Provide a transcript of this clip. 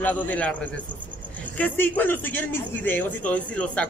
Lado de las redes sociales. Que sí, cuando estoy en mis videos y todo, y si los saco.